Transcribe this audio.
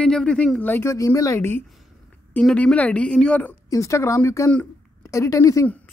Change everything, like your email ID. In your email ID, in your Instagram, you can edit anything.